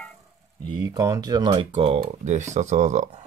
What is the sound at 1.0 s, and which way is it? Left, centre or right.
Speech, right.